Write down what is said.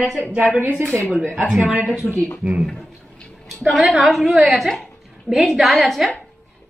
যার বাড়ি এসেছে সেই বলবে আজকে আমার একটা ছুটি। তো আমাদের খাওয়া শুরু হয়ে গেছে। ভেজ ডাল আছে।